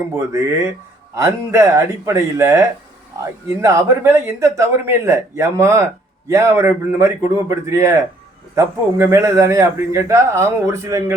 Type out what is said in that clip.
போது அந்த அடிப்படையில் இந்த அவர் மேலே எந்த தவறுமே இல்லை. ஏம்மா ஏன் அவரை இந்த மாதிரி கொடுமைப்படுத்துறிய, தப்பு உங்கள் மேலே தானே அப்படின்னு கேட்டால், ஆமாம், ஒரு சிலங்கள்.